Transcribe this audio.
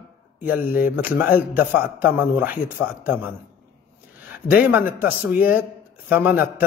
يلي مثل ما قلت دفع الثمن ورح يدفع الثمن. دايما التسويات ثمنها.